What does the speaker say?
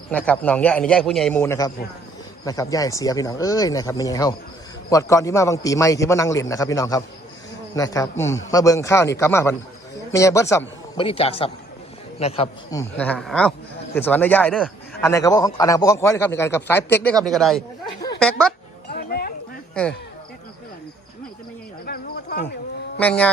นะครับน้องย่าอันนี้ย่ายผู้ใหญ่มูลนะครับผม นะครับย่ายเสียพี่น้องเอ้ยนะครับไม่ใหญ่เฮา งวดก่อนที่มาบางปีใหม่ที่มานั่งเล่นนะครับ พี่น้องครับ นะครับมาเบิ่งข้าวนี่กลับมาพันไม่ใหญ่เบิดซ้ำเบิดนี่จากซ้ำ นะครับนะฮะเอ้าขึ้นสวรรค์ได้ย่ายเด้ออันไหนกับของอันไหนกับของควายนะครับในการกับสายเป็กได้ครับนี่ก็ได้เป็กเบิด เออ แม่นยา